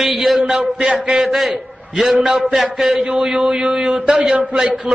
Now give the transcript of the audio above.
យើងនៅផ្ទះគេទេ យើងនៅផ្ទះគេយូរយូរយូរយូរទៅ យើងភ្លេចខ្លួន។